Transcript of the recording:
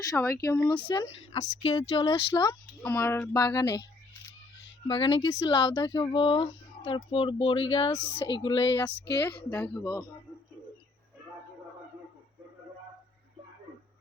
সবাই কেমন আছেন? আজকে চলে আসলাম আমার বাগানে। বাগানে কিছু লাউ দেখাবো, তারপর বড়ি গাছ, এগুলোই আজকে দেখাবো।